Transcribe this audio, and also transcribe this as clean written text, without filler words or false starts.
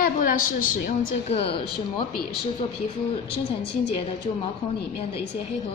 下一步呢是使用这个水膜笔，是做皮肤深层清洁的，就毛孔里面的一些黑头。